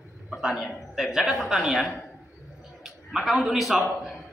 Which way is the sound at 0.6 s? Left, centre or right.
Centre.